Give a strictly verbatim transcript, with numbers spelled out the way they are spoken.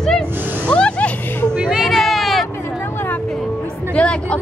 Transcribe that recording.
We made it! And then what happened? They're like,